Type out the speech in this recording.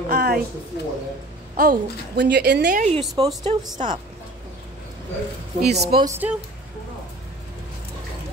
Hi. Oh, when you're in there, you're supposed to? Stop. You're supposed to?